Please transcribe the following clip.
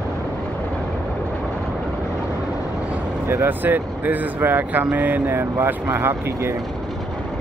Yeah, that's it. This is where I come in and watch my hockey game.